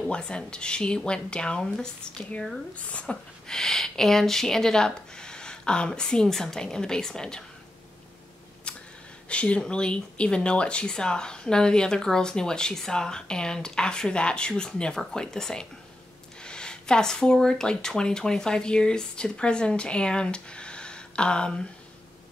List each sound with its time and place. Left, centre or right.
0.1 s speech: centre
2.7 s speech: left
3.4 s speech: centre
8.7 s a sound: centre
9.3 s speech: left